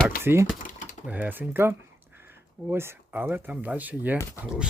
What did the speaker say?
Акції. Легесенька. Ось, але там далі є груша.